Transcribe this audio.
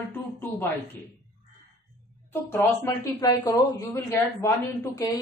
To 2 by k. तो cross multiply करो, you will get 1 into k।